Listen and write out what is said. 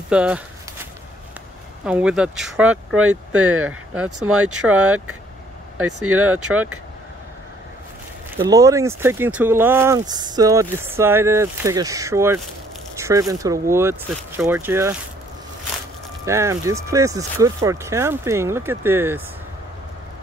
I'm with a truck right there. That's my truck. I see that truck. The loading is taking too long, so I decided to take a short trip into the woods of Georgia. Damn, this place is good for camping. Look at this.